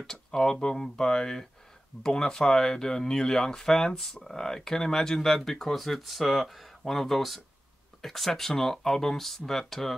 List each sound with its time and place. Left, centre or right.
0.0 s speech: centre